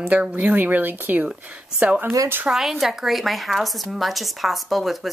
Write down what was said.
They're really, really cute. So I'm going to try and decorate my house as much as possible with